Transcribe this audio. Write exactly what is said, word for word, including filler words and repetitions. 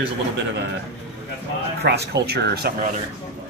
Here's a little bit of a cross culture or something or other.